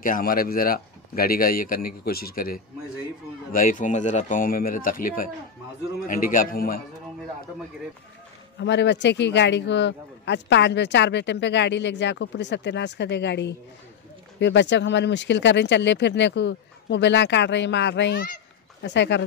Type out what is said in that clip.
कि हमारा भी ज़रा गाड़ी का ये करने की कोशिश करे। ज़ईफ़ हूँ मैं, ज़रा पाँव में मेरे तकलीफ़ है, हैंडीकैप हूँ मैं। हमारे बच्चे की गाड़ी को आज 5 बजे 4 बजे टाइम पे गाड़ी लेके जाको पूरी सत्यानाश कर दे गाड़ी। फिर बच्चों को हमारी मुश्किल कर रही चलने फिरने को, मोबाइल काट रही, मार रही, ऐसा कर।